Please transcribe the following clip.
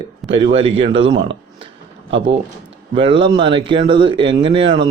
പരിപാലിക്കേണ്ടതുമാണ്. അപ്പോൾ വെള്ളം നനയ്ക്കേണ്ടത് എങ്ങനെയാണെന്ന്.